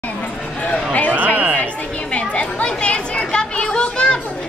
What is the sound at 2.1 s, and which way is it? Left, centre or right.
Chatter, left.